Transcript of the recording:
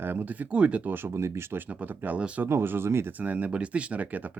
модифікують для того, щоб вони більш точно потрапляли. Але все одно, ви ж розумієте, це не балістична ракета.